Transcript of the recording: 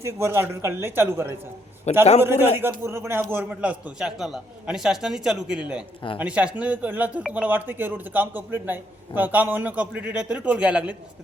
एक work order काढलेलं आहे, चालू करायचं. चालू पण काम करण्याचा अधिकार पूर्णपणे हा गव्हर्नमेंटला असतो, शासनाला, आणि शासनाने चालू केलेलं आहे. आणि शासनाकडला जर तुम्हाला वाटतं की रोडचं काम कंप्लीट नाही, काम अनकम्प्लिटेड आहे, तरी टोल घ्यायला लागले.